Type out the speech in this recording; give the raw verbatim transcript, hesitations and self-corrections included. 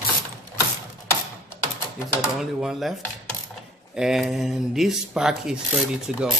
These are the only one left. And this pack is ready to go.